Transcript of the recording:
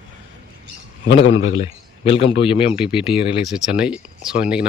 வணக்கம் நண்பர்களே, welcome to MMTPT real estate Chennai. So இன்றைக்கி